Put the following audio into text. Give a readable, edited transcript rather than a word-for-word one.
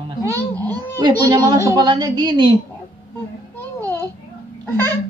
Wih, punya mama kepalanya gini. Ini.